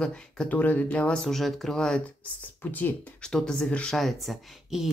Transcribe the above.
Которая для вас уже открывает пути, что-то завершается. И